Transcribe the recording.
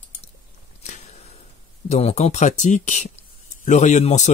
Donc en pratique, le rayonnement